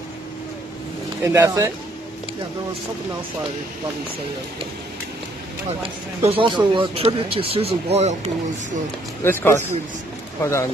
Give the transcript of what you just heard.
And that's it? Yeah, there was something else I didn't say yet. There's also a tribute to Susan Boyle, who was This car. Hold on.